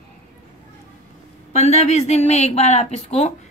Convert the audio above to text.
15-20 दिन में एक बार आप इसको